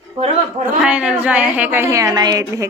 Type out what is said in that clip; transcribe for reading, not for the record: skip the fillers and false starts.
Final જો અહીંયા હેકાય હે અને અહીંયા એટલી.